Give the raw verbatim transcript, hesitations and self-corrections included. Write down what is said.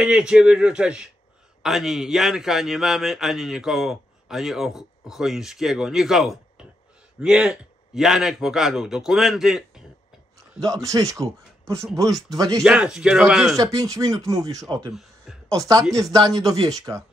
Nie cię wyrzucać ani Janka, ani mamy, ani nikogo, ani Choińskiego, nikogo. Mnie Janek pokazał dokumenty. No, Krzyśku, bo już dwadzieścia, Ja skierowałem. dwadzieścia pięć minut mówisz o tym. Ostatnie zdanie do Wieśka.